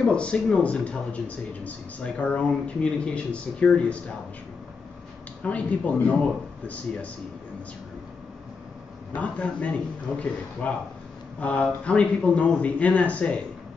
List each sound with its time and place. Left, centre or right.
0.0 s speech: centre
5.4 s speech: centre
9.1 s speech: centre